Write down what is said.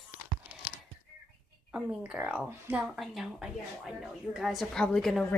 A mean girl. Now, I know, you guys are probably gonna